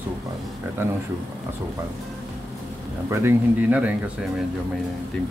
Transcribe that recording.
Asukal. Kahit anong asukal. Yan, pwedeng hindi na rin kasi medyo may timpla.